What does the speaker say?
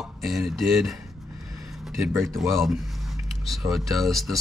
And it did break the weld. So it does. This